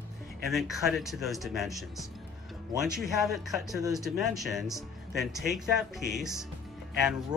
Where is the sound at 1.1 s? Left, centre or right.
Centre.